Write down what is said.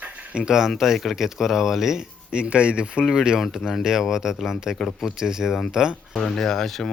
ఇంకా అంతా ఇక్కడికి ఎత్తుకురావాలి. ఇంకా ఇది ఫుల్ వీడియో ఉంటుందండి. అవ్వాతాతలంతా ఇక్కడ పూజ చేసేదంతా చూడండి. ఆశ్రమం.